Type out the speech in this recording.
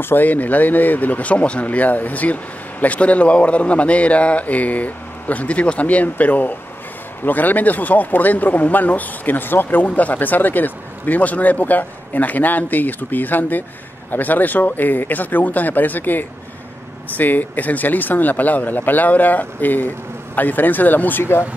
Nuestro ADN, el ADN de lo que somos en realidad. Es decir, la historia lo va a abordar de una manera, los científicos también, pero lo que realmente somos por dentro como humanos, que nos hacemos preguntas, a pesar de que vivimos en una época enajenante y estupidizante, a pesar de eso, esas preguntas me parece que se esencializan en la palabra. La palabra, a diferencia de la música,